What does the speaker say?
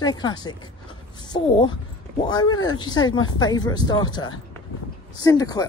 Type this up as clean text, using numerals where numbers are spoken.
Classic for what I would actually say is my favourite starter, Cyndaquil.